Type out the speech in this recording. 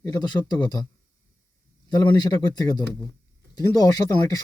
এটা তো সত্য কথা। তাহলে মানে সেটা কোথা থেকে ধরবো? কিন্তু ওর সাথে আমার একটা।